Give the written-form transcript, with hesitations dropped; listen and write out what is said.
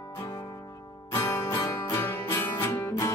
(no speech)